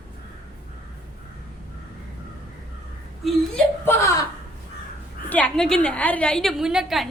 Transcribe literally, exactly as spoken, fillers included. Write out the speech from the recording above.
ഇല്ലപ്പാ, ഞങ്ങൾക്ക് നേരെ അതിന്റെ മുന്നേ.